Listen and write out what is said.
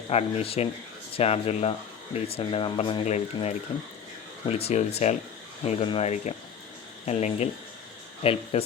Admission ചാർജുള്ള ടീച്ചറിന്റെ number നിങ്ങൾക്ക് ലഭിക്കുന്നതായിരിക്കും. വിളിച്ച് ചോദിച്ചാൽ നൽകുന്നതായിരിക്കും. അല്ലെങ്കിൽ ഹെൽപ്പ്.